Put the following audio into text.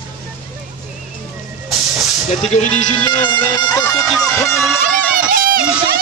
Catégorie des juniors, alors attention qui va prendre le meilleur départ. Ils sont